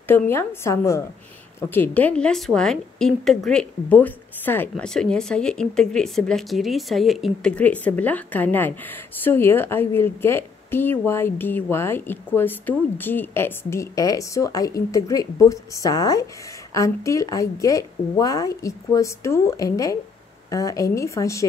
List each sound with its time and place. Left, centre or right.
0.1 s a woman's voice: centre